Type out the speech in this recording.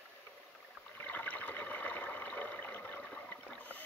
(no speech)